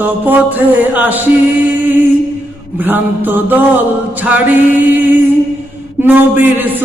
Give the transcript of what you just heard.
পথে আসি, ভ্রান্ত দল ছাড়ি, নবীর।